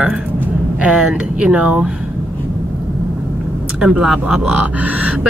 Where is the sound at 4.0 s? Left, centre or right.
Centre.